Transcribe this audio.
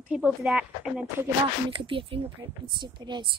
Tape over that and then take it off, and it could be a fingerprint and see if it is.